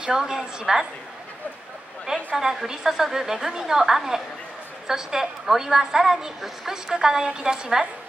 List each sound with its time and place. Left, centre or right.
0.0 s a woman's voice: centre
2.3 s a woman's voice: centre